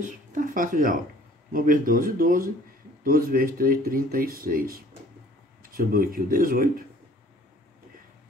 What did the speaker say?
Tá fácil já, ó. 1 vezes 12, 12. 12 vezes 3, 36. Sobrou aqui o 18.